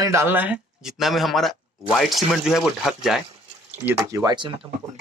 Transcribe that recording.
डालना है जितना में हमारा व्हाइट सीमेंट जो है वो ढक जाए। ये देखिए व्हाइट सीमेंट हमको।